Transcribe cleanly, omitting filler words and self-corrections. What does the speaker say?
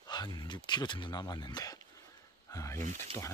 한 6km 정도 남았는데, 여기 밑에 또 하나.